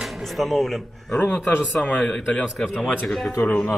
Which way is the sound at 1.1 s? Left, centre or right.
Left.